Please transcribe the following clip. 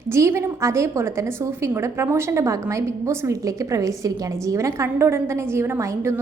ജീവനും അതേപോലെ തന്നെ സൂഫിയും കൂടെ പ്രൊമോഷന്റെ ഭാഗമായി ബിഗ് ബോസ് വീട്ടിലേക്ക് പ്രവേശിച്ചിരിക്കുകയാണ്. ജീവനെ കണ്ട ഉടൻ തന്നെ ജീവനെ മൈൻഡൊന്നും